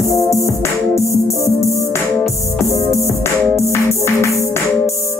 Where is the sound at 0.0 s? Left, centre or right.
Left.